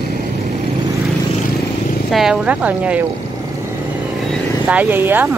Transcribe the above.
Sale rất là nhiều. Tại vì á.